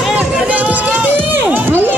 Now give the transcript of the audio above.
आइए।